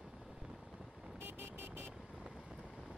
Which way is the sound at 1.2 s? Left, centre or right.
Right.